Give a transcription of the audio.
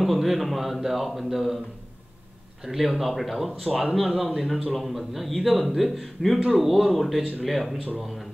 வந்து நம்ம இந்த ரிலே வந்து ஆப்ரேட் ஆகும். ஸோ அதனால தான் வந்து என்னென்னு சொல்லுவாங்கன்னு பார்த்தீங்கன்னா, இதை வந்து neutral over voltage relay அப்படின்னு சொல்லுவாங்க.